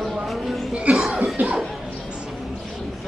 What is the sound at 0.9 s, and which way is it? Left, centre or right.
Music, right.